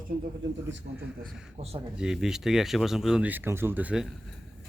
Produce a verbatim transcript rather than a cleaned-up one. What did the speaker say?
পর্যন্ত ডিসকাউন্ট চলতেছে। জি, বিশ থেকে একশো পার্সেন্ট পর্যন্ত ডিসকাউন্ট চলতেছে।